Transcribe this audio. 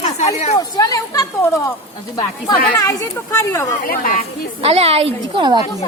અલી તોડશો ને એવું કાં તોડો? હજુ બાકી. બધાને આઈ જાય તો ખરી હવે. અલે આઈ જ કોણ બાકી?